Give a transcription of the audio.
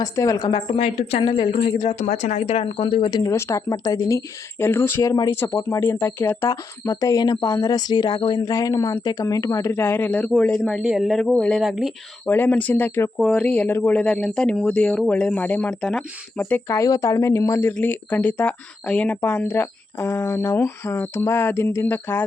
ನಮಸ್ತೆ, welcome back to my YouTube channel. ಎಲ್ಲರೂ ಹೇಗಿದ್ದೀರಾ? ತುಂಬ ಚೆನ್ನಾಗಿದ್ದೀರಾ ಅನ್ಕೊಂಡು ಇವತ್ತಿನ ವಿಡಿಯೋ ಸ್ಟಾರ್ಟ್ ಮಾಡ್ತಾ ಇದ್ದೀನಿ. ಎಲ್ಲರೂ ಶೇರ್ ಮಾಡಿ, ಸಪೋರ್ಟ್ ಮಾಡಿ ಅಂತ ಕೇಳ್ತಾ, ಮತ್ತು ಏನಪ್ಪ ಅಂದ್ರೆ ಶ್ರೀ ರಾಘವೇಂದ್ರ ನಮಃ ಅಂತ ಕಮೆಂಟ್ ಮಾಡಿರಿ. ರಾಯರು ಎಲ್ಲರಿಗೂ ಒಳ್ಳೇದು ಮಾಡಲಿ, ಎಲ್ಲರಿಗೂ ಒಳ್ಳೇದಾಗಲಿ. ಒಳ್ಳೆ ಮನಸ್ಸಿಂದ ಕೇಳ್ಕೊಳ್ಳಿ, ಎಲ್ಲರಿಗೂ ಒಳ್ಳೇದಾಗಲಿ ಅಂತ. ನಿಮಗೂ ದೇವರು ಒಳ್ಳೇದು ಮಾಡೇ ಮಾಡ್ತಾನೆ. ಮತ್ತು ಕಾಯುವ ತಾಳ್ಮೆ ನಿಮ್ಮಲ್ಲಿರಲಿ ಖಂಡಿತ. ಏನಪ್ಪ ಅಂದ್ರೆ ನಾವು ತುಂಬ ದಿನದಿಂದ.